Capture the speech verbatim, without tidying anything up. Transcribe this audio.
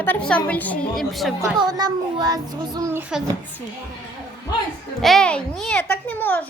Тепер все більше ліпше бачить. Типа вона була розумніша за цю. Ей, ні, так не можна.